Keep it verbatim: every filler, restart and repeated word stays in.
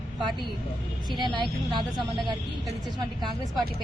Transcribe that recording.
Party senior నాయకులు నాద సమన్న గారికి, ఇక్కడ ఇచ్చేటువంటి కాంగ్రెస్ పార్టీ.